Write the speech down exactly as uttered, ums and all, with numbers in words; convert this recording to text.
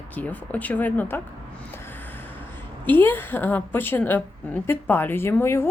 Очевидно, так? І підпалюємо його.